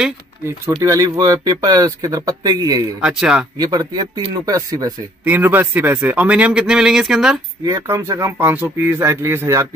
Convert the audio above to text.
ये छोटी वाली वो पेपर इसके अंदर पत्ते की है ये। अच्छा। ये पड़ती है 3 रुपए 80 पैसे। 3 रुपए 80 पैसे। और मिनिमम कितने मिलेंगे इसके अंदर? ये कम से कम 500 piece, at least 1000।